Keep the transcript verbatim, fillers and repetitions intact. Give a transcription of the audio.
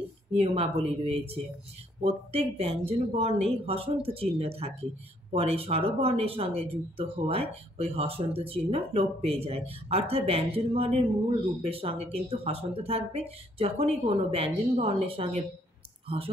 নিয়মাবলী রয়েছে। প্রত্যেক ব্যঞ্জন বর্ণেই হসন্ত চিহ্ন থাকে, পরে স্বরবর্ণের সঙ্গে যুক্ত হওয়ায় ওই হসন্ত চিহ্ন লোপ পেয়ে যায়। অর্থাৎ ব্যঞ্জন বর্ণের মূল রূপের সঙ্গে কিন্তু হসন্ত থাকবে। যখনই কোনো ব্যঞ্জন বর্ণের সঙ্গে হসন্ত